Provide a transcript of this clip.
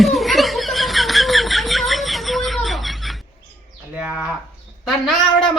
અલ્યા, તને ના આવડે.